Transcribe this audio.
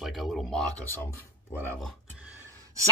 Like a little mark or something, whatever.